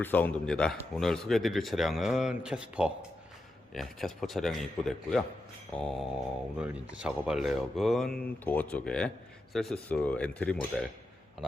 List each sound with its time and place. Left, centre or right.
0.0 s speech: centre